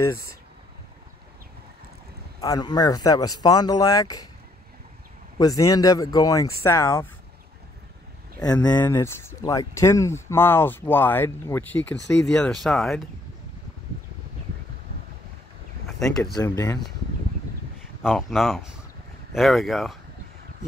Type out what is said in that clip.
Is, I don't remember if that was Fond du Lac, was the end of it going south, and then it's like 10 miles wide, which you can see the other side. I think it zoomed in. Oh, no. There we go.